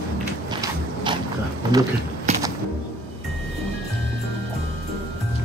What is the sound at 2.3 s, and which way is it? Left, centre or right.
Whip, centre.